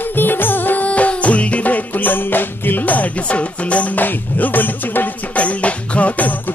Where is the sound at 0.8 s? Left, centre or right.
Left.